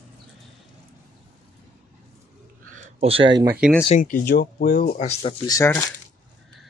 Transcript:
O sea, imagínense que yo puedo hasta pisar.